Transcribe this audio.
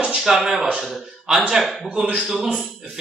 Çıkarmaya başladı. Ancak bu konuştuğumuz